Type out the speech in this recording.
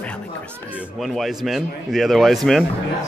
Family Christmas. One wise man, the other wise man.